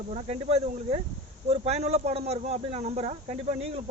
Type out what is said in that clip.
போகிறேன். கண்டிப்பாக இது உங்களுக்கு ஒரு பயனுள்ள பாடமாக இருக்கும் அப்படின்னு நான் நம்புகிறேன். கண்டிப்பாக நீங்களும்.